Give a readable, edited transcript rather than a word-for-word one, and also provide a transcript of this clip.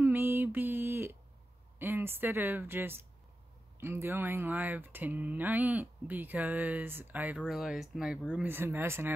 Maybe instead of just going live tonight, because I've realized my room is a mess and I